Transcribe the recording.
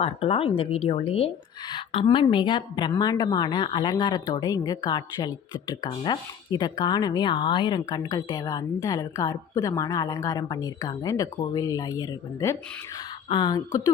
பார்க்கலாம் இந்த வீடியோவிலேயே. அம்மன் மிக பிரம்மாண்டமான அலங்காரத்தோடு இங்கே காட்சி அளித்துட்ருக்காங்க. இதை காணவே 1000 கண்கள் தேவை. அந்த அளவுக்கு அற்புதமான அலங்காரம் பண்ணியிருக்காங்க இந்த கோவில் ஐயர் வந்து. குத்து.